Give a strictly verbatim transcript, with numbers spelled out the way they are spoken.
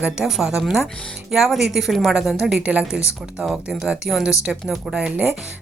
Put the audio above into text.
ಫಾರಮ್ನ ಯಾವ ರೀತಿ ಫಿಲ್ ಮಾಡೋದು ಅಂತ ಡೀಟೇಲಾಗಿ ತಿಳಿಸ್ಕೊಡ್ತಾ ಹೋಗ್ತೀನಿ ಪ್ರತಿಯೊಂದು ಸ್ಟೆಪ್ನೂ ಕೂಡ ಇಲ್ಲಿ.